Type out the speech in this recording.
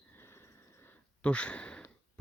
Тож,